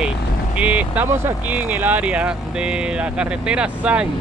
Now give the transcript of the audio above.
Estamos aquí en el área de la carretera San.